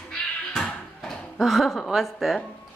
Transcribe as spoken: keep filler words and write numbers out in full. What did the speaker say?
What's that?